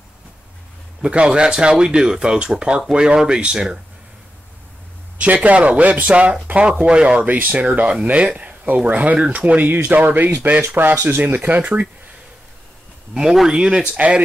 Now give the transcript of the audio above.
Because that's how we do it, folks. We're Parkway RV Center. Check out our website, parkwayrvcenter.net. Over 120 used RVs, best prices in the country. More units added.